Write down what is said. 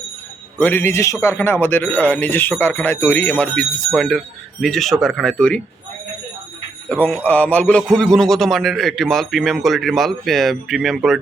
এবং এটি নিজস্ব কারখানা, আমাদের নিজস্ব কারখানায় তৈরি, এমআর বিজনেস পয়েন্টের নিজস্ব কারখানায় তৈরি। এবং মালগুলো খুবই গুণগত মানের একটি মাল, প্রিমিয়াম কোয়ালিটির মাল, প্রিমিয়াম কোয়ালিটি।